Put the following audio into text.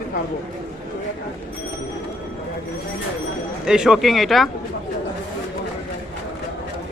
এই শোকিং এটা।